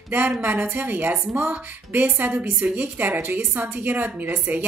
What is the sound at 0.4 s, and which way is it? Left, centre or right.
A woman's voice, right.